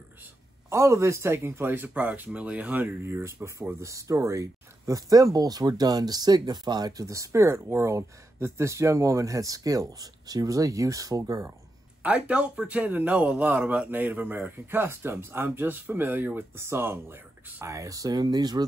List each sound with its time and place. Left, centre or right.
0.7 s speech: right
3.8 s speech: right
6.9 s speech: right
12.0 s speech: right
17.6 s speech: right